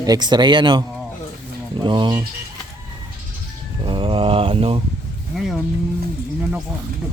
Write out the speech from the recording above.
X-ray ano? Oo, lumabas. No. Ah, ano? Ngayon, inano ko,